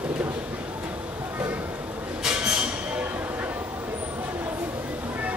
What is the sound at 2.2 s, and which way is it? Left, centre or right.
Train, centre.